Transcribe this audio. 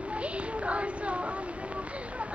Also,